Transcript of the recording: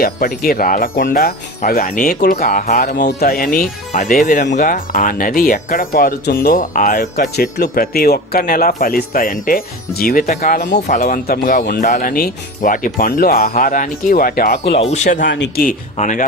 ఎప్పటికీ రాలకుండా అవి అనేకులకు ఆహారం అవుతాయని, అదేవిధంగా ఆ నది ఎక్కడ పారుతుందో ఆ యొక్క చెట్లు ప్రతి ఒక్క నెల ఫలిస్తాయంటే జీవితకాలము ఫలవంతంగా ఉండాలని, వాటి పండ్లు ఆహారానికి, వాటి ఆకులు ఔషధానికి, అనగా.